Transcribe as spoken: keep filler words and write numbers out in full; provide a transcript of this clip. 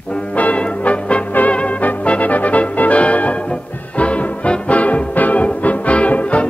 (no speech)